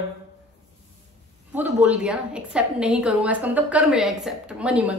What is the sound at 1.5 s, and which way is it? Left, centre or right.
A woman's voice, centre.